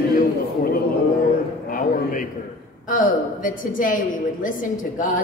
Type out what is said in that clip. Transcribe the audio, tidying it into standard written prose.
Kneel before the Lord, our Maker. Oh, that today we would listen to God's